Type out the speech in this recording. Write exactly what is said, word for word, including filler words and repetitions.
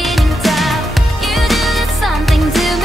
Top. You do something to me.